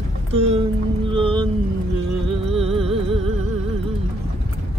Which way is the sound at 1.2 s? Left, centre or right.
Centre.